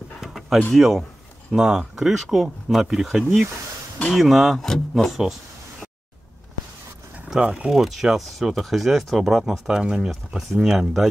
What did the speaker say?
Одел на крышку, на переходник и на насос. Так, вот сейчас все это хозяйство обратно ставим на место. Подсоединяем.